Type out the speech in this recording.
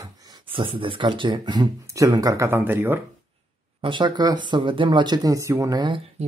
Să se descarce cel încărcat anterior. Așa că să vedem la ce tensiune.